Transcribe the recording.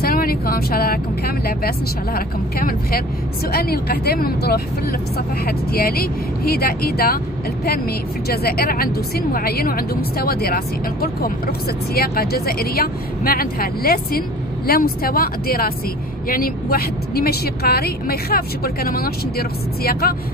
السلام عليكم، ان شاء الله راكم كامل لاباس، ان شاء الله راكم كامل بخير. سؤال اللي نلقاه دائما مطروح في الصفحات ديالي هي إذا ال permis في الجزائر عنده سن معين وعنده مستوى دراسي. نقول لكم رخصه سياقه جزائرية ما عندها لا سن لا مستوى دراسي، يعني واحد اللي ماشي قاري ما يخافش يقول لك أنا ما نروحش ندير رخصه سياقه.